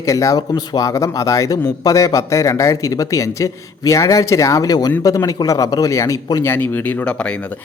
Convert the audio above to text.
എല്ലാവർക്കും സ്വാഗതം. അതായത് 30/10/2025 വ്യാഴാഴ്ച രാവിലെ 9 മണിക്കുള്ള റബ്ബർ വിലയാണ് ഇപ്പോൾ ഞാൻ ഈ വീഡിയോയിലൂടെ പറയുന്നത്.